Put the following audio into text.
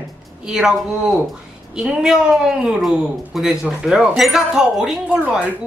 팬이라고 익명으로 보내주셨어요. 제가 더 어린 걸로 알고